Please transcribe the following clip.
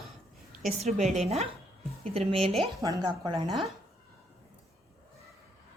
ಹೆಸರು ಬೇಳೆನ ಇದ್ರ ಮೇಲೆ ಒಣಗಾಕೊಳ್ಳೋಣ.